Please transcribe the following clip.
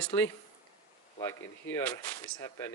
Like in here is happening.